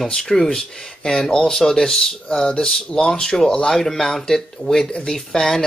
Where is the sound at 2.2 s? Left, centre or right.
Left.